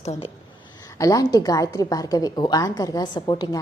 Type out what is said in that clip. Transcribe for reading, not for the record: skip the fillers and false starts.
అలాంటి గాయత్రి భార్గవి ఓ యాంకర్గా సపోర్టింగ్.